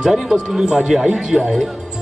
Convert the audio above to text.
शेजारी बसलेली माझी आई जी आहे.